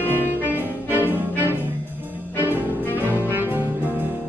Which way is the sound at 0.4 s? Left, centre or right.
Right.